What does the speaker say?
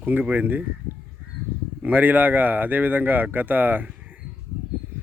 కుంగిపోయింది. మరి ఇలాగా అదేవిధంగా గత.